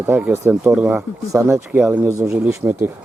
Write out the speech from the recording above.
Tak, jest ten tor na saneczki, ale nie zdążyliśmy tych.